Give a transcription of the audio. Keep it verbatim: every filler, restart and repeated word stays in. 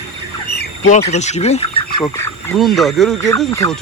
Bu arkadaş gibi. Bak bunun da gör, gördünüz mü kafa?